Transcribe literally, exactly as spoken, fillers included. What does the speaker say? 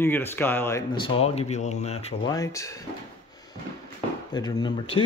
You get a skylight in this hall, give you a little natural light. Bedroom number two.